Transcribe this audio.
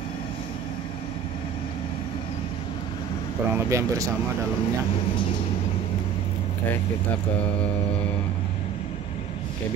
Kurang lebih hampir sama dalamnya. Oke, kita ke.